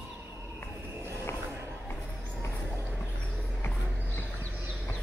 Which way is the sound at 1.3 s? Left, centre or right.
Left.